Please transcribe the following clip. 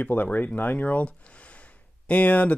People that were 8 and 9 year old. And at